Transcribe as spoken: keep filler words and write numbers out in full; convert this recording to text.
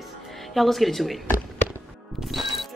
Y'all, let's get into it.